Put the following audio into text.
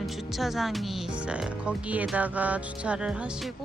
주차장이 있어요. 거기에다가 주차를 하시고.